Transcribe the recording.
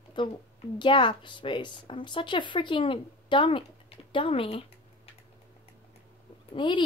The gap space. I'm such a freaking dummy. An idiot.